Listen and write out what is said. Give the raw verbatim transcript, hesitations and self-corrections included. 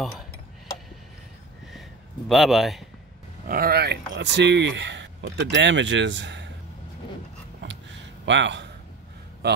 Bye-bye. All right, let's see what the damage is. Wow. Well,